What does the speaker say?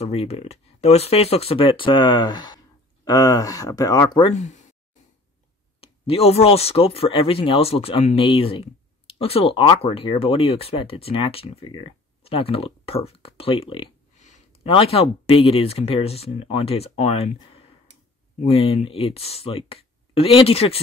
the reboot. Though his face looks a bit awkward. The overall sculpt for everything else looks amazing. Looks a little awkward here, but what do you expect? It's an action figure. It's not going to look perfect completely. And I like how big it is compared onto his arm when it's like... The Antitrix